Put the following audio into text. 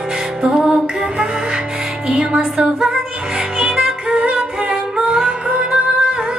僕が今そばにいなくてもこの。